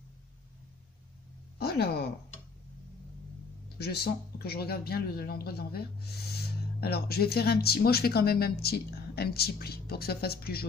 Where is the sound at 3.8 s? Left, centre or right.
Left.